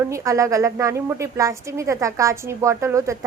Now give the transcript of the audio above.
અલગ અલગ નાની મોટી પ્લાસ્ટિકની તથા કાચની બોટલો તથા.